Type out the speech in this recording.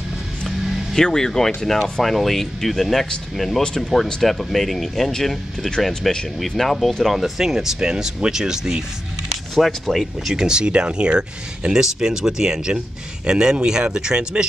Here we are going to now finally do the next and most important step of mating the engine to the transmission. We've now bolted on the thing that spins, which is the flex plate, which you can see down here, and this spins with the engine. And then we have the transmission.